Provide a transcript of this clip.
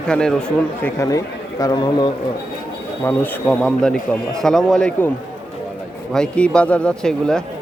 এখানে রসুন সেখানে, কারণ হলো মানুষ কম, আমদানি কম। আসসালামু আলাইকুম ভাই, কি বাজার যাচ্ছে এগুলা?